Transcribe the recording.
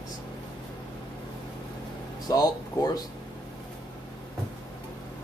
Salt, of course.